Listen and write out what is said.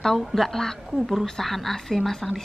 Atau nggak laku perusahaan AC masang di